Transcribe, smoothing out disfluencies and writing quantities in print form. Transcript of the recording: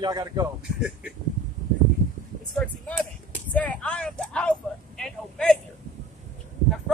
Y'all gotta go. It's verse 11. Saying, I am the Alpha and Omega, the